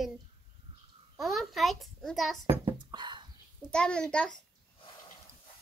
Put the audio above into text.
Mama, halt und das. Und dann und das.